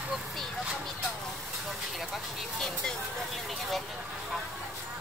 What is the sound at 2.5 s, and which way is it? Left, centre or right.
Speech, centre.